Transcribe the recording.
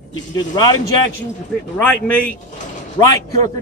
You can do the right injection, you can pick the right meat, right cooker.